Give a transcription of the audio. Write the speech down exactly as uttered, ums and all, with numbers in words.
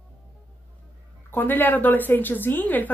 Quando ele era adolescentezinho, ele